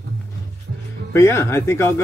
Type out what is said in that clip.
But yeah, I think I'll go.